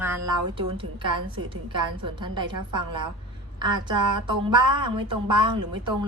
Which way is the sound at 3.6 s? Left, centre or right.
Centre.